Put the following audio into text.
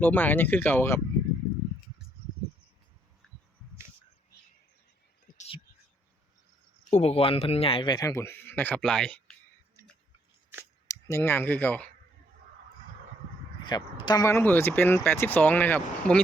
ลบมาก็ยังคือเก่าครับ อุปกรณ์เพิ่นย้ายไปทางพุ่นนะครับ หลาย ยังงามคือเก่าครับ ทางฝั่งทางพุ่นก็สิเป็น 82 นะครับ บ่มี